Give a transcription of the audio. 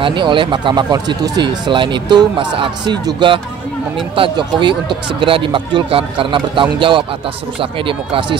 Oleh Mahkamah Konstitusi. Selain itu, massa aksi juga meminta Jokowi untuk segera dimakzulkan karena bertanggung jawab atas rusaknya demokrasi.